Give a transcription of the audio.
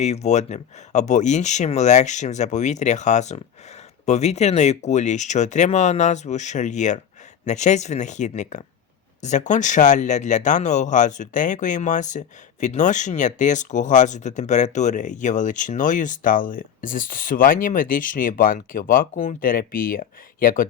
Воднем або іншим легшим за повітря газом повітряної кулі, що отримала назву Шарльєр на честь винахідника. Закон Шарля: для даного газу деякої маси відношення тиску газу до температури є величиною сталою. Застосування медичної банки, вакуум-терапія як